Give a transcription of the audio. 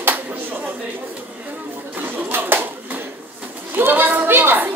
Люди.